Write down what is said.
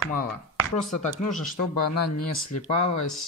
Мало. Просто так нужно, чтобы она не слипалась.